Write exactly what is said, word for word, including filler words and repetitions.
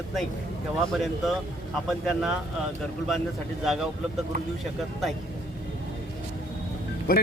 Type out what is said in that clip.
नाही तेव्हापर्यंत आपण त्यांना अ, घरकुल बांधण्यासाठी जागा उपलब्ध करून देऊ शकत नाही.